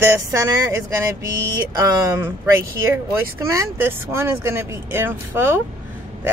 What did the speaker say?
The center is going to be right here, voice command. This one is going to be info.